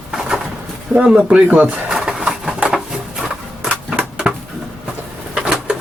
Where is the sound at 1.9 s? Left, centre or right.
Centre.